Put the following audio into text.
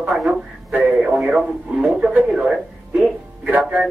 Años se unieron muchos seguidores y gracias al